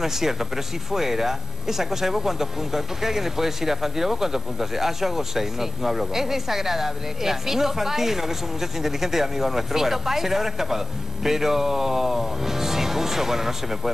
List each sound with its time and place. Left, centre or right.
0.0 s speech: centre